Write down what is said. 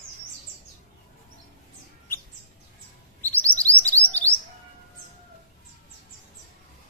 (no speech)